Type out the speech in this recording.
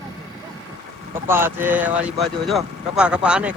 કપા છે વાળી બાજુ, જો કપા કપા આને.